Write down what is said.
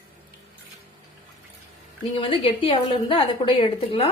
நீங்க வந்து கெட்டி அவல் இருந்தா அதை கூட எடுத்துக்கலாம்.